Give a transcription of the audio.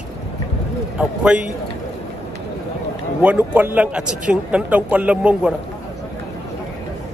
Akwai wani ƙwallon a cikin ɗanɗan ƙwallon mangwara.